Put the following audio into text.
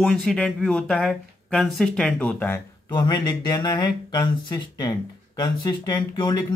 Coincident भी होता है, कंसिस्टेंट होता है। तो हमें लिख देना है कंसिस्टेंट। कंसिस्टेंट क्यों लिखना?